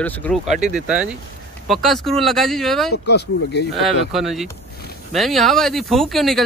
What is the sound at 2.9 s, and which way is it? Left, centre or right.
Speech, left.